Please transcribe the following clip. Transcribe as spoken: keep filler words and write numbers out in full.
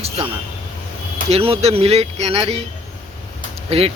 দানা। এর মধ্যে millet, canary, red.